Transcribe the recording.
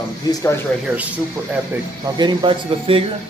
These guys right here are super epic. Now getting back to the figure.